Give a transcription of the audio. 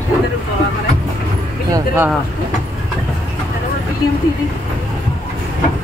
হ্যাঁ হ্যাঁ। বিল্ডিং।